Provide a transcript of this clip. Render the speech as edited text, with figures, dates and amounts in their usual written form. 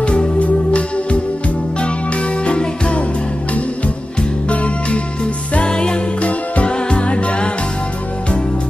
Andai kau ragu, begitu sayangku padamu.